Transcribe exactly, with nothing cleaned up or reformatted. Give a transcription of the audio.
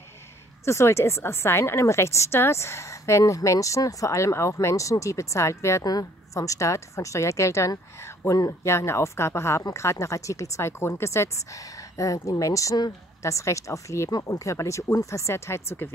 So sollte es auch sein in einem Rechtsstaat, wenn Menschen, vor allem auch Menschen, die bezahlt werden vom Staat, von Steuergeldern und ja eine Aufgabe haben, gerade nach Artikel zwei Grundgesetz, äh, den Menschen das Recht auf Leben und körperliche Unversehrtheit zu gewähren.